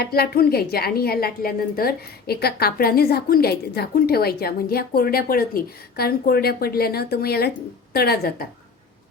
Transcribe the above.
लाटून घ्यायच्या आणि ह्या लाटल्यानंतर एका कापडाने झाकून घ्यायच्या, झाकून ठेवायच्या, म्हणजे ह्या कोरड्या पडत नाही, कारण कोरड्या पडल्यानं तर मग याला तडा जातात.